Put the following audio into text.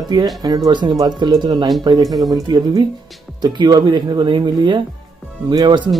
है। Android version की बात कर लेते हैं तो 9 पाई देखने को मिलती है अभी भी, तो क्यू अभी देखने को नहीं मिली है। MIUI version.